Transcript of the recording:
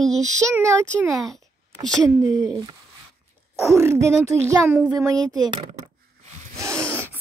Jesienny odcinek. Jesienny. Kurde, no to ja mówię, a nie ty.